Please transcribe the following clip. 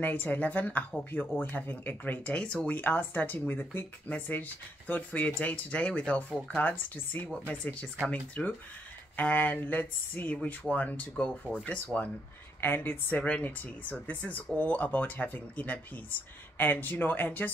8:11. I hope you're all having a great day. So we are starting with a quick message thought for your day today with our four cards to see what message is coming through. And let's see which one to go for. This one, and it's serenity. So this is all about having inner peace and, you know, and just